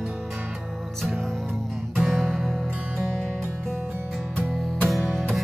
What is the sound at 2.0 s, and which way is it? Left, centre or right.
Music, centre.